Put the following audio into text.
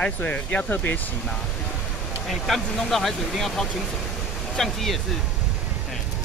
海水要特别洗吗？哎，杆子弄到海水一定要泡清水，相机也是。哎。